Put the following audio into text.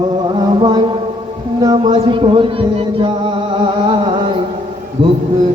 আমায় নামাজ পড়তে যাই। বুক।